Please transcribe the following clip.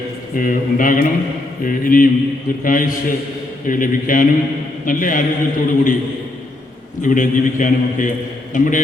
ഉണ്ടാകണം. ഇനിയും ദീർഘായുസ് ലഭിക്കാനും നല്ല ആരോഗ്യത്തോടു കൂടി ഇവിടെ ജീവിക്കാനുമൊക്കെ നമ്മുടെ.